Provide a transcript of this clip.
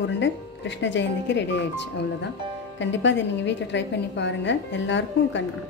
உருண்டை கிருஷ்ண ஜெயந்திக்கு ரெடி ஆயிடுச்சு. அவ்வளோதான். கண்டிப்பாக அதை நீங்கள் வீட்டில் ட்ரை பண்ணி பாருங்கள். எல்லாருக்கும்.